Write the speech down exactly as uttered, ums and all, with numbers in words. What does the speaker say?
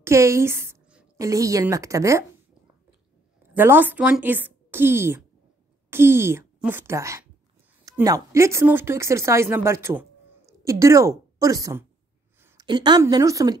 Case اللي هي المكتبة. The last one is key. Key مفتاح. Now let's move to exercise number two. Draw ارسم. الآن بدنا نرسم.